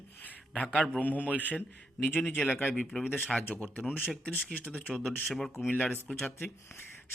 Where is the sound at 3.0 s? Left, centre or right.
Left.